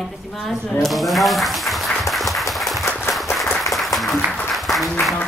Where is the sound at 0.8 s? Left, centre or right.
Centre.